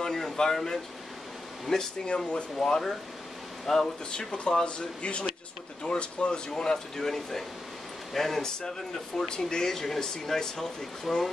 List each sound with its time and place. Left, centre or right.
0.0 s speech: centre
2.0 s speech: left
2.5 s speech: centre
4.1 s speech: left